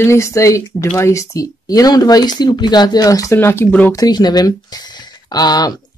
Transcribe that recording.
Jeden jistý, dva jistý. Jenom dva jistý duplikáty, ale ještě tam nějaký budou, o kterých nevím. A